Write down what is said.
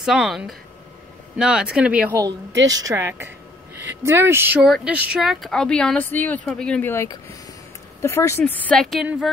Song. No, it's gonna be a whole diss track. It's a very short diss track. I'll be honest with you, it's probably gonna be like the first and second verse.